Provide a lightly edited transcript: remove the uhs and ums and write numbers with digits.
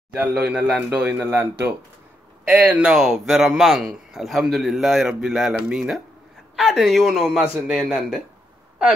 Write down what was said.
Jallo ina lando, ina lanto. E no, vraiment, alhamdulillahi rabbil alamina. Aden yono masa nde nande.